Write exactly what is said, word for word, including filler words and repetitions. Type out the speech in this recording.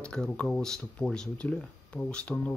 Руководство пользователя по установке.